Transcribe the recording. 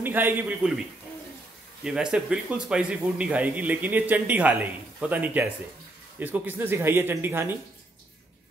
नहीं खाएगी बिल्कुल भी। ये वैसे बिल्कुल स्पाइसी फूड नहीं खाएगी, लेकिन ये चंटी खा लेगी, पता नहीं कैसे। इसको किसने सिखाई है चंटी खानी?